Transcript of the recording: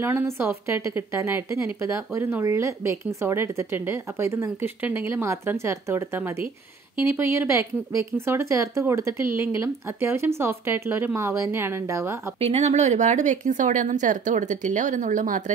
നല്ലോണം സോഫ്റ്റായിട്ട് കിട്ടാനായിട്ട് ഞാനിപ്പോൾ ഇതാ ഒരു നുള്ള് ബേക്കിംഗ് സോഡ എടുത്തിട്ടുണ്ട്. അപ്പോൾ ഇത് നിങ്ങൾക്ക് ഇഷ്ടമുണ്ടെങ്കിൽ മാത്രം ചേർത്ത് കൊടുത്താൽ മതി. ഇനിയിപ്പോൾ ഈ ഒരു ബേക്കിംഗ് സോഡ ചേർത്ത് കൊടുത്തിട്ടില്ലെങ്കിലും അത്യാവശ്യം സോഫ്റ്റ് ആയിട്ടുള്ള ഒരു മാവ് തന്നെയാണ് ഉണ്ടാവുക. പിന്നെ നമ്മൾ ഒരുപാട് ബേക്കിംഗ് സോഡ ഒന്നും ചേർത്ത് കൊടുത്തിട്ടില്ല, ഒരു നുള്ള് മാത്രമേ.